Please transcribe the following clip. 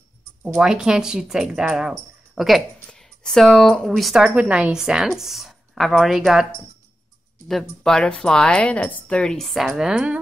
Why can't you take that out? Okay, so we start with 90 cents. I've already got the butterfly, that's 37.